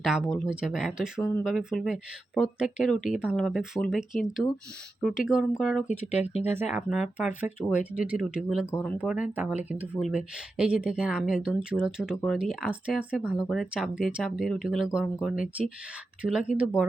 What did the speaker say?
Double হয়ে যাবে। এত সুন্দরভাবে ফুলবে, প্রত্যেকটা রুটি ভালোভাবে ফুলবে। কিন্তু রুটি গরম করারও কিছু টেকনিক আছে। আপনার পারফেক্ট ওয়েতে যদি রুটিগুলো গরম করেন তাহলে কিন্তু ফুলবে। এই যে দেখেন, আমি একদম চুলা ছোট করে দিয়ে আস্তে আস্তে ভালো করে চাপ দিয়ে চাপ দিয়ে রুটিগুলো গরম করে নিচ্ছি। চুলা কিন্তু বড়।